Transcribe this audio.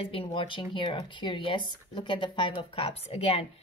Been watching here are curious. Look at the Five of Cups. Again,